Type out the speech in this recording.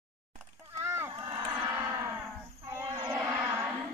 สะอาด